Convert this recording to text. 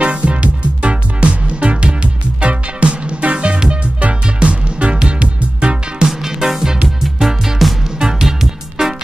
(no speech)